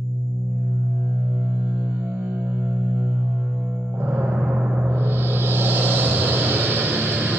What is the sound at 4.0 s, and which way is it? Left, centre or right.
Music, right.